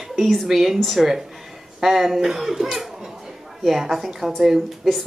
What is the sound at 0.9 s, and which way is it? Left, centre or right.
A child's voice, centre.